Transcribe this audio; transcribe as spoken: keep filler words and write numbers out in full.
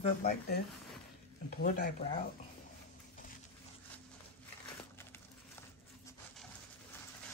Up like this and pull a diaper out.